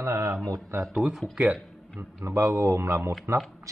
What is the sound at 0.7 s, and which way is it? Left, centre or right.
Speech, right.